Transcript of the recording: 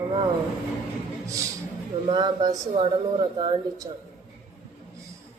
மாமா, பஸ்ஸு வடலூரை தாண்டிச்சாம்.